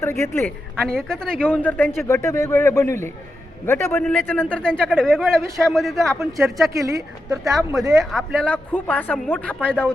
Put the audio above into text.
घेतले आणि एकत्र घेऊन जर त्यांचे गट वेगवेगळे बनविले, गट बनवल्याच्या नंतर त्यांच्याकडे वेगवेगळ्या विषयामध्ये जर आपण चर्चा केली तर त्यामध्ये आपल्याला खूप असा मोठा फायदा होतो.